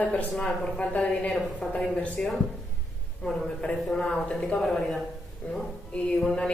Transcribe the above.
De personal, por falta de dinero, por falta de inversión, bueno, me parece una auténtica barbaridad, ¿no? Y una